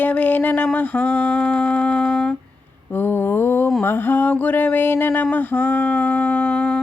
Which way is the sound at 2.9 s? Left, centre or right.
Left.